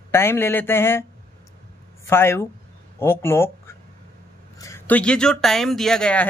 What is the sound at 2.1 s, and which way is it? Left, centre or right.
A man's voice, centre.